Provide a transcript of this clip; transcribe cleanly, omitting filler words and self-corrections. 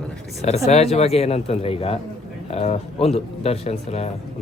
Sir, ಸಹಜವಾಗಿ ಏನಂತಂದ್ರೆ ಈಗ ಒಂದು ದರ್ಶನ್ ಸರ.